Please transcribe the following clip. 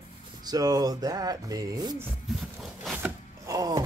So that means, oh.